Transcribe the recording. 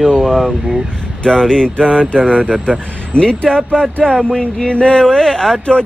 Wangu talitatatata, nitapata mwinginewe ato.